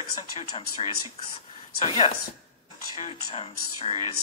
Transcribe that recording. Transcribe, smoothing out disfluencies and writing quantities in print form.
And 2 times 3 is 6. So yes, 2 times 3 is